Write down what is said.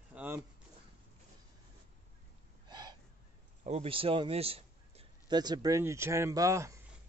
I will be selling this. That's a brand new chain and bar.